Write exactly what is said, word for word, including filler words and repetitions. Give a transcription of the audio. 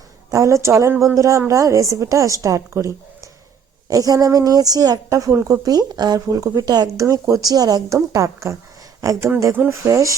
তাহলে চলেন বন্ধুরা, আমরা রেসিপিটা স্টার্ট করি। এখানে আমি নিয়েছি একটা ফুলকপি, আর ফুলকপিটা একদমই কচি আর একদম টাটকা, একদম দেখুন ফ্রেশ।